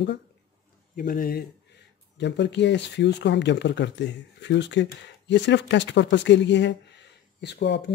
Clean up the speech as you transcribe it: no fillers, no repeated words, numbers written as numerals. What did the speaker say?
ये मैंने जंपर किया है, इस फ्यूज़ को हम जंपर करते हैं। फ्यूज़ के ये सिर्फ टेस्ट पर्पज़ के लिए है। इसको आपने।